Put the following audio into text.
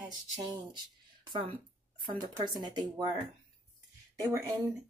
Has changed from the person that they were. They were in